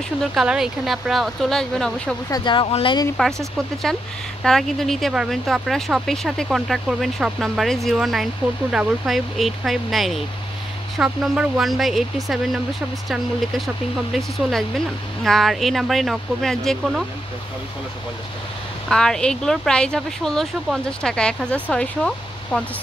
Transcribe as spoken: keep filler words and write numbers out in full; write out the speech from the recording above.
সুন্দর কালার। এখানে আপনারা চলে আসবেন অবশ্যই অবশ্যই। যারা অনলাইনে পারচেস করতে চান তারা কিন্তু নিতে পারবেন। তো আপনারা শপের সাথে কন্ট্যাক্ট করবেন শপ নাম্বারে zero one nine four two double five eight five nine eight, shop number one by eighty seven number shop, Eastern Mallika shopping কমপ্লেক্সে চলে আসবেন। আর এই নাম্বারে নক করবেন। আর যে কোনো আর এইগুলোর প্রাইস হবে ষোলোশো পঞ্চাশ টাকা, এক হাজার ছয়শো পঞ্চাশ।